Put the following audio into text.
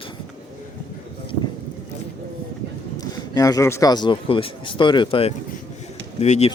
Я вже розказував колись історію, та як дві дівчини.